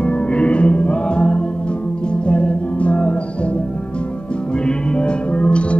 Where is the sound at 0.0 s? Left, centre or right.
Left.